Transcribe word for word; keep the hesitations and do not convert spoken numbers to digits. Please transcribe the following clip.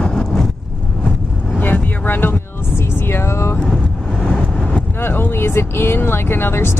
Yeah, the Arundel Mills C C O. Not only is it in like another